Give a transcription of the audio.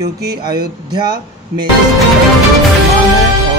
क्योंकि अयोध्या में है।